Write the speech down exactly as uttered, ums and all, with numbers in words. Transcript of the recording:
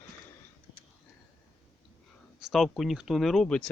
Ставку ніхто не робить.